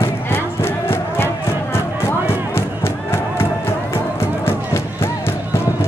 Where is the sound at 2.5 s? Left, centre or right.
Left.